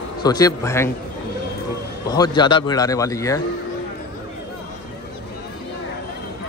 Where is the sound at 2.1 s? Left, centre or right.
Centre.